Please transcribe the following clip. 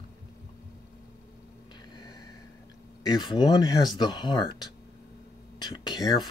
If one has the heart to care for